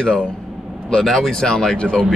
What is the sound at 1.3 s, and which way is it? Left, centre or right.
Speech, centre.